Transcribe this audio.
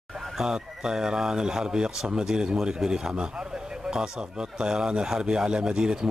الطيران الحربي يقصف مدينة موريك بريف حماة. قصف بالطيران الحربي على مدينة.